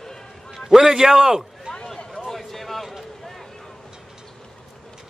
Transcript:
Win it, yellow.